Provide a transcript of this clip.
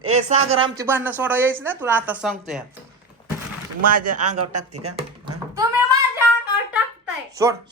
ए सागर, आमची भांडणं सोडा यायचं ना तुला आता सांगतोय. माझ्या अंगावर टाकते का हा? तुम्ही माझ्या अंगावर टाकताय. सोड.